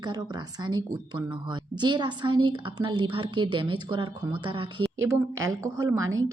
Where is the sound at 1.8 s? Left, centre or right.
Centre.